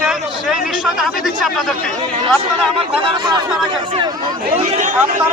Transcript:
সেই নিশ্চয়তা আমি দিচ্ছি আপনাদেরকে। আপনারা আমার কথার উপর আস্থা রাখেন। আপনারা।